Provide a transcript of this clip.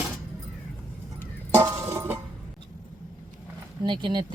இன்றைக்கி.